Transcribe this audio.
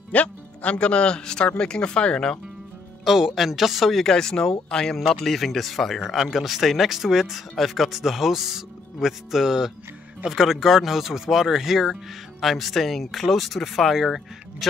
Yeah, I'm gonna start making a fire now. Oh, and just so you guys know, I am not leaving this fire. I'm gonna stay next to it. I've got the hose with the... I've got a garden hose with water here. I'm staying close to the fire.